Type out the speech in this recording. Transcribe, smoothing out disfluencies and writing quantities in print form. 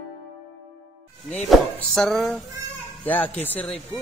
Ini boxer ya G1000.